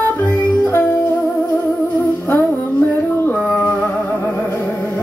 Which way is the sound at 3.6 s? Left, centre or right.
Left.